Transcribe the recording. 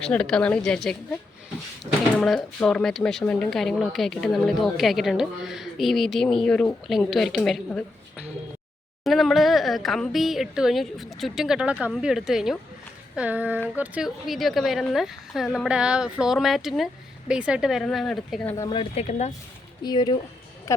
എടുക്കാമെന്നാണ് വിചാരിച്ചേക്കുന്നത്. നമ്മൾ floor mat മെഷർമെൻറ്റും കാര്യങ്ങളൊക്കെ ആക്കിയിട്ട് നമ്മളിത് ഓക്കെ ആക്കിയിട്ടുണ്ട്. ഈ വീതിയും ഈ ഒരു ലെങ്ത്തും ആയിരിക്കും വരുന്നത്. പിന്നെ നമ്മൾ കമ്പി ഇട്ട് കഴിഞ്ഞു, ചുറ്റും കെട്ടുള്ള കമ്പി എടുത്തു കഴിഞ്ഞു. കുറച്ച് വീതിയൊക്കെ വരുന്ന നമ്മുടെ ആ ഫ്ലോർ മാറ്റിന് ബേസായിട്ട് വരുന്നതാണ് എടുത്തേക്കുന്നത്. നമ്മൾ എടുത്തേക്കുന്ന ഈ ഒരു.